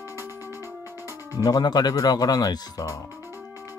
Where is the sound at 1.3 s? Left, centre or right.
Left.